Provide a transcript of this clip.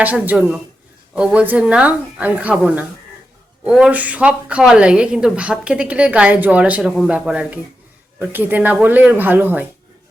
আসার জন্য। ও বলছে না আমি খাবো না। ওর সব খাওয়ার লাগে, কিন্তু ভাত খেতে গেলে গায়ে জ্বর আসে, এরকম ব্যাপার আর কি। ওর খেতে না বললে ওর ভালো হয়।